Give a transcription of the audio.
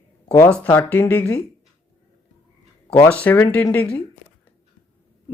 Cos 13 degree, cos 17 degree.